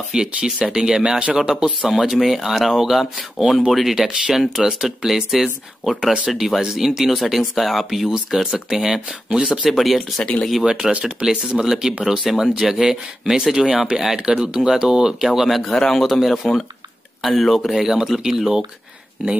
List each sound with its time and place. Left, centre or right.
0.1 s speech: right
9.8 s speech: centre
10.9 s speech: right
11.2 s speech: centre
13.7 s speech: right
13.9 s speech: centre
15.6 s a man's voice: centre
16.0 s speech: centre
17.7 s speech: centre
19.2 s speech: right